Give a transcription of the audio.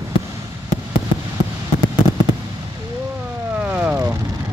Whoa.